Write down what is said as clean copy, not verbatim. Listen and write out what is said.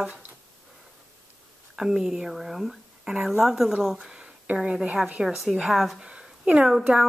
A media room, and I love the little area they have here. So you have, you know, down.